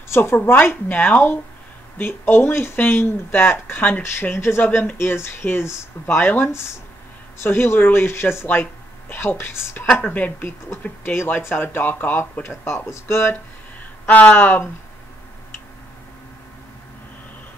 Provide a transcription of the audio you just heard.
So for right now, the only thing that kind of changes of him is his violence. So he literally is just like helping Spider-Man beat the living daylights out of Doc Ock, which I thought was good.